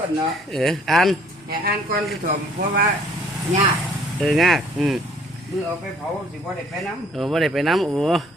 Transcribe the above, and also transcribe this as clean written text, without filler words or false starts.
เนาะ เอออ่าน ให้อ่านก่อนสิถมเพราะว่ายาก เออยาก มือเอาไปเผาสิบ่ได้ไปน้ำ เออบ่ได้ไปน้ำโอ้